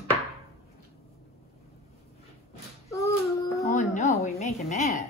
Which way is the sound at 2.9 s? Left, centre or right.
Centre.